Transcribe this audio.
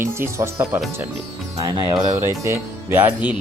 స్వస్థపరచండి నాయన. ఎవరెవరైతే వ్యాధి